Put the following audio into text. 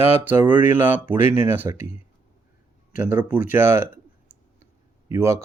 या चळवळीला पुढे नेण्यासाठी चंद्रपूरच्या युवा.